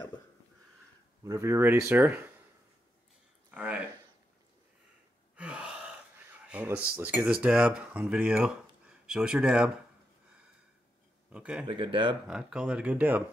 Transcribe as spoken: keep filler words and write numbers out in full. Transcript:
Whenever you're ready, sir. All right. Well, let's let's get this dab on video. Show us your dab. Okay. Is that a good dab? I'd call that a good dab.